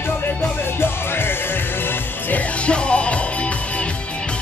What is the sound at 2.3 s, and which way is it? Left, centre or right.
Music, centre.